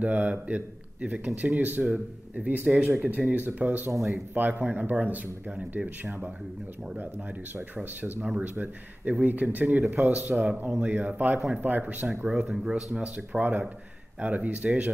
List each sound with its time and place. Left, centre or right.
0.0 s speech: right
7.7 s speech: right
13.4 s speech: right